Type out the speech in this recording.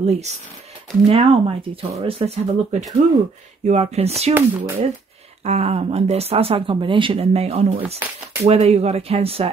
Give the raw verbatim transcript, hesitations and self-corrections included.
Least. Now, mighty Taurus, let's have a look at who you are consumed with um, and their star sign combination in May onwards, whether you got a Cancer.